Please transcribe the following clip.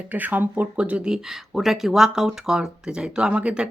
একটা সম্পর্ক যদি ওটাকে ওয়ার্কআউট করতে যাই, তো আমাকে তো।